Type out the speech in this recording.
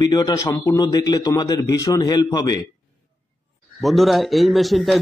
ভিডিওটা সম্পূর্ণ দেখলে তোমাদের ভীষণ হেল্প হবে। বন্ধুরা, এই মেশিনটায়